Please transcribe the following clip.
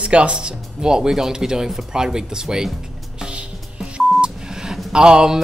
Discussed what we're going to be doing for Pride Week this week.